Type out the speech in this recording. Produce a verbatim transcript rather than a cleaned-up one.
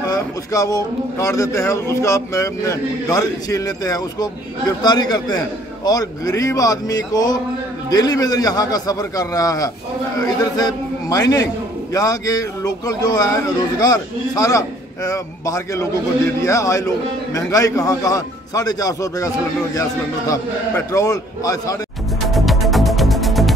उसका वो काट देते हैं, उसका घर छीन लेते हैं, उसको गिरफ्तारी करते हैं और गरीब आदमी को डेली वेजर यहाँ का सफ़र कर रहा है। इधर से माइनिंग, यहाँ के लोकल जो है रोज़गार सारा बाहर के लोगों को दे दिया है। आज लोग महंगाई कहाँ कहाँ, साढ़े चार सौ रुपये का cylinder, gas cylinder था, पेट्रोल आज साढ़े।